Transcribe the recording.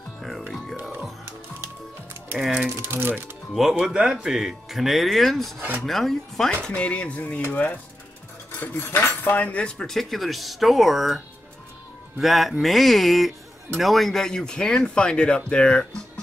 There we go. And you're probably like, what would that be? Canadians? It's like, no, you can find Canadians in the U.S., but you can't find this particular store that may, knowing that you can find it up there,